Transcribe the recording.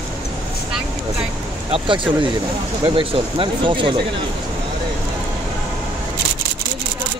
Thank you, thank you. आपका एक solo दीजिए मैम, एक solo ma'am, solo.